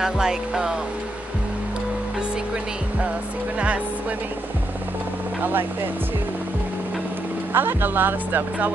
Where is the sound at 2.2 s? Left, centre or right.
Right.